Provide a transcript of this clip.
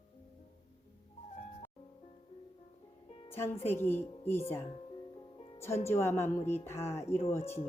창세기 2장. 천지와 만물이 다 이루어지니.